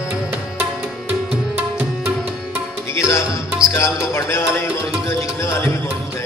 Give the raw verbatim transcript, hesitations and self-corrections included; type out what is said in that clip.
देखिए साहब, इस कलाम को पढ़ने वाले भी मौजूद हैं, लिखने वाले भी मौजूद हैं।